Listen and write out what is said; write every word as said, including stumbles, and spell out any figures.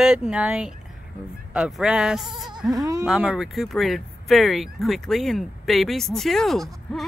Good night of rest. Mama recuperated very quickly, and babies too.